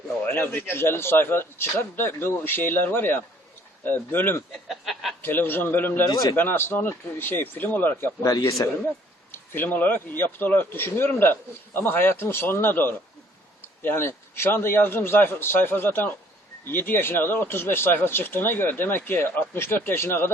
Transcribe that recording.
Ya en az 350 sayfa çıkar da bu şeyler var ya, bölüm, televizyon bölümleri var ya, Dizi. Ben aslında onu film olarak yapmayı Belgesel. düşünüyorum ya. Film olarak, yapıt olarak düşünüyorum da ama hayatımın sonuna doğru. Yani şu anda yazdığım sayfa zaten 7 yaşına kadar 35 sayfa çıktığına göre demek ki 64 yaşına kadar.